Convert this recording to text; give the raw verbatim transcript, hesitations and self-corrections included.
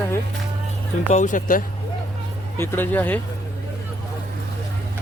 आहे, तुम्ही पाहू शकताय इकडं जे आहे.